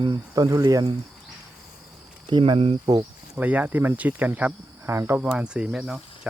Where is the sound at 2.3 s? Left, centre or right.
Right.